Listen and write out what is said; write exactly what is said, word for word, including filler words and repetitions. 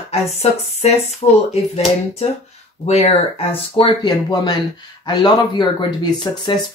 A successful event where a Scorpion woman, a lot of you are going to be successful.